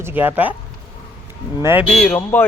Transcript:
கேப்பை மேபி ரொம்ப.